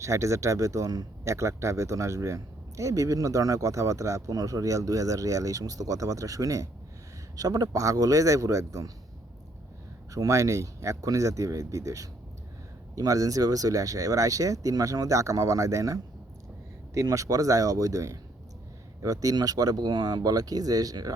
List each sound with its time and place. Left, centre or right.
0.0 s a man's voice: right
1.2 s a man's voice: right
10.2 s a man's voice: right